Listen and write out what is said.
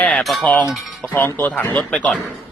ประคองตัวถังรถไปก่อน